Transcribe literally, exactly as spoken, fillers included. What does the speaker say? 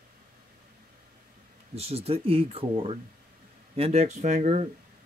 This is the E chord. Index finger.